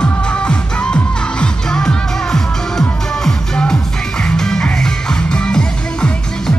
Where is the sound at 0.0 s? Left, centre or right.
Left.